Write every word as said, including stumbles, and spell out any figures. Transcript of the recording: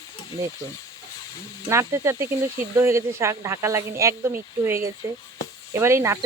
দেখুন, নাড়তে চাড়তে কিন্তু সিদ্ধ হয়ে গেছে শাক, ঢাকা লাগেনি, একদম একটু হয়ে গেছে। এবার এই নাড়তে।